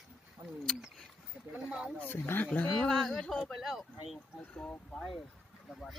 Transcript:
สวยมากเลย ว่าเออโทรไปแล้ว ให้โตไป